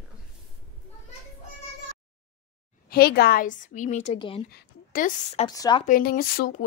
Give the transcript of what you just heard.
Hey guys, we meet again. This abstract painting is so cool.